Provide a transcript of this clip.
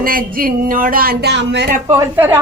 ജിന്നോട് എന്റെ അമ്മേനെ പോലത്തെ.